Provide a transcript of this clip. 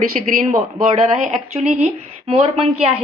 थोडीशी green border आहे. Actually ही मोरपंखी आहे.